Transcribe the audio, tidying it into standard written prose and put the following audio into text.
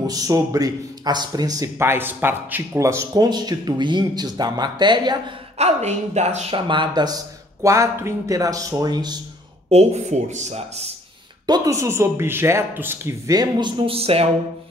Sobre as principais partículas constituintes da matéria, além das chamadas quatro interações ou forças. Todos os objetos que vemos no céu,